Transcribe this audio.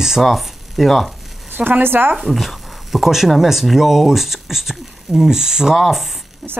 נשרף. אירה. שולחן נשרף? בקושי נמס, יואו, נשרף.